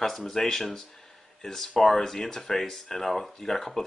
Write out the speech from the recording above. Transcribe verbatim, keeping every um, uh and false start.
Customizations as far as the interface, and I'll, you got a couple of